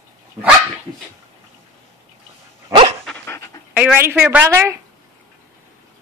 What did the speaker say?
Are you ready for your brother?